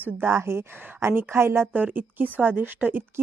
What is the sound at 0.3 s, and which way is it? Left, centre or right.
A woman's voice, right.